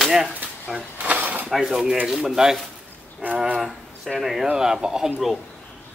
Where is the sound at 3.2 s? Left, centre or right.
Right.